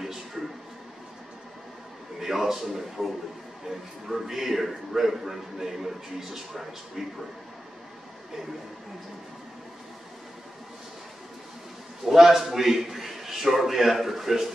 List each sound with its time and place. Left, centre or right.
0.4 s a sound: centre
2.1 s a man's voice: centre
4.1 s a man's voice: centre
12.0 s a man's voice: centre